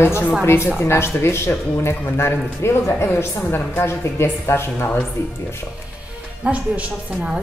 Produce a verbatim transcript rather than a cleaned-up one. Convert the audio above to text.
Ćemo pričati nešto više u nekom od narednih priloga. Evo još samo da nam kažete gdje se tačno nalazi BioShop. Naš BioShop se nalazi